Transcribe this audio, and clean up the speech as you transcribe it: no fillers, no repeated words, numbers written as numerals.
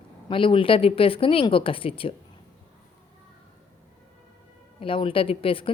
మళ్ళీ ఉల్టా తిప్పేసుకుని ఇంకొక స్టిచ్ ఇలా ఉల్టా తిప్పేసుకుని.